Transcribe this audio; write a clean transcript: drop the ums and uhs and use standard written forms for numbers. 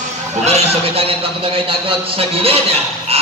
Bumalik sa may tangan papunta kay Dagot sa gilid.